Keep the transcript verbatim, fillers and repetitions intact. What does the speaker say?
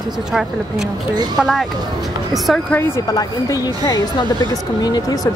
To try Filipino food, but like it's so crazy, but like in the U K it's not the biggest community, so.